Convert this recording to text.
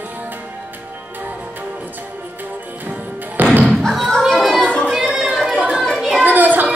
그래도.